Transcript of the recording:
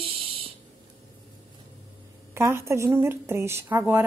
Carta de número 3. Agora,